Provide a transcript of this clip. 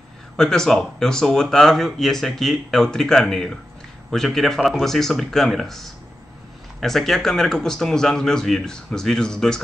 Oi pessoal, eu sou o Otávio e esse aqui é o Tricarneiro. Hoje eu queria falar com vocês sobre câmeras. Essa aqui é a câmera que eu costumo usar nos meus vídeos, nos vídeos dos dois